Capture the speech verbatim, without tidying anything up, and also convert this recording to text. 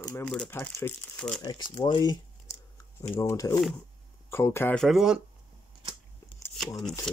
Remember the pack trick for X Y. I'm going to, oh, code card for everyone. One, two.